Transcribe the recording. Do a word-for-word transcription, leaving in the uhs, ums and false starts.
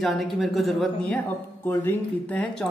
जाने की मेरे को जरूरत नहीं है। अब कोल्ड ड्रिंक पीते हैं।